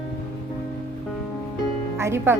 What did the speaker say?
അരി.